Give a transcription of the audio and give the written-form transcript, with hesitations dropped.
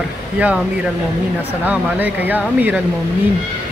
या अमीर अल मोमिनीन अस्सलाम अलैका या अमीर अल मोमिनीन।